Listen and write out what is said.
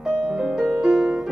(no speech)